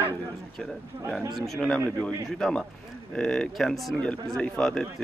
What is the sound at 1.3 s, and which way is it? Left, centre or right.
A man's voice, centre.